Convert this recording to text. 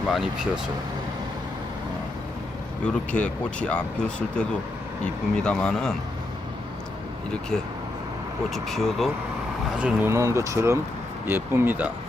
많이 피었어요. 이렇게 꽃이 안 피었을 때도 이쁩니다만은 이렇게 꽃이 피어도 아주 눈 온 것처럼 예쁩니다.